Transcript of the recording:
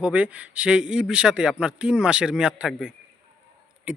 হবে। সেই ই ভিসাতে আপনার 3 মাসের মেয়াদ থাকবে। এই